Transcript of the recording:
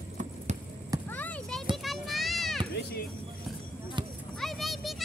Oy, baby, kalma! Basic. Oy, baby.